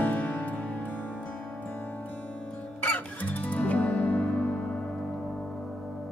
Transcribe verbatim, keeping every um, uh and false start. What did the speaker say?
(no speech)